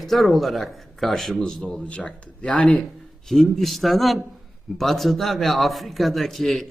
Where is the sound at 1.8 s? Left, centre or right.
Left.